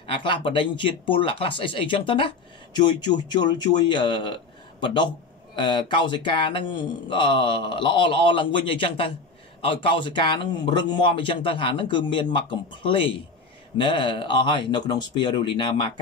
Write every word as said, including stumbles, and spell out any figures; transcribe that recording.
អាខ្លះបដិញជាតិពុល អាខ្លះស្អីស្អីចឹងទៅណា ជួយជួសជុល ជួយបដោះកោសិកាហ្នឹងល្អល្អឡើងវិញអីចឹងទៅ ឲ្យកោសិកាហ្នឹងរឹងមាំអីចឹងទៅ។ អាហ្នឹងគឺមានមកកំ pl ណាអស់ហើយនៅក្នុង Spirulina។